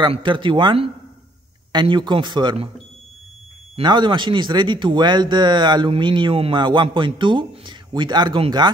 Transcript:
31 and you confirm. Now the machine is ready to weld aluminium 1.2 with argon gas.